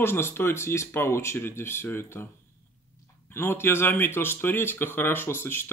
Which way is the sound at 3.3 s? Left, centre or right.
Left.